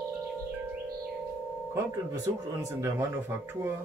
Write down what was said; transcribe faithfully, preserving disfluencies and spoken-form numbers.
Kommt und besucht uns in der Manufaktur.